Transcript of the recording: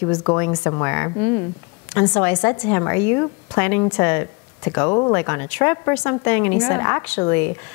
He was going somewhere. And so I said to him, are you planning to go like on a trip or something? And he said, actually,